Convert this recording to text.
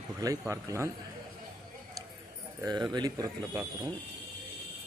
பார்க்கலாம். வெளிப்புறத்தில் பார்க்குறோம்.